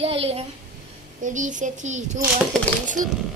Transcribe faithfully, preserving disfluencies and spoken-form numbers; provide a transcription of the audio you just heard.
ได้เลยนะ Ready set three two one go ชึบ